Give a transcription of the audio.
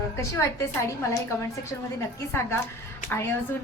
कशी वाटते साडी मला हे कमेंट सेक्शनमध्ये नक्की सांगा. आणि अजून.